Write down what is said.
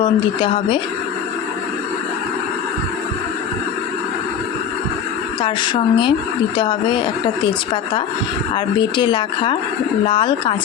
দিতে হবে। তার সঙ্গে দিতে হবে একটা তেজপাতা আর বেটে রাখা লাল কাঁচা।